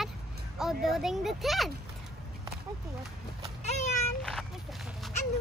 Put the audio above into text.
Are building the tent. And.